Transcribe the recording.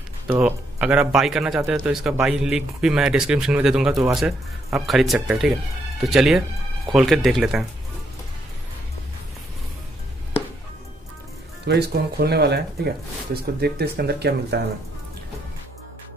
तो अगर आप बाई करना चाहते हैं तो इसका बाई लिंक भी मैं डिस्क्रिप्शन में दे दूंगा, तो वहाँ से आप खरीद सकते हैं, ठीक है। तो चलिए खोल के देख लेते हैं। तो इसको हम खोलने वाले हैं, ठीक है। तो इसको देखते हैं इसके अंदर क्या मिलता है हमें।